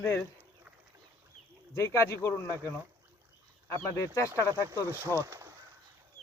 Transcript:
যেই কাজই করুন না কেন, আপনাদের চেষ্টাটা থাকতে হবে সৎ।